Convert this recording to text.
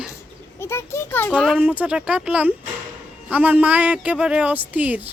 এটা কি করব? কলার মোচাটা কাটলাম, আমার মা একেবারে অস্থির।